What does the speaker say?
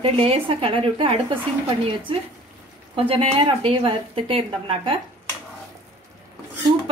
அப்படியே லேசாக கிளறி விட்டு அடுப்பை சிம் பண்ணி வச்சு கொஞ்ச நேரம் அப்படியே வறுத்துட்டே இருந்தோம்னாக்கா சூப்பர்.